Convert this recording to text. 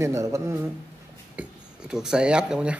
Nên là nó vẫn thuộc size S các bác nhé.